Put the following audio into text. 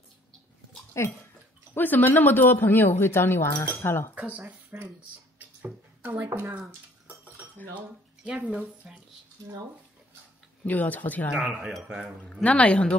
哎，为什么那么多朋友会找你玩啊，Carlo？ 'Cause I have friends. I like now. No. You have no friends. No. 又要吵起来了。娜娜有 friend。娜娜也很多。